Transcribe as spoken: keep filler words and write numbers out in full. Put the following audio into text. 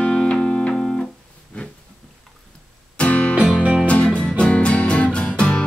(no speech)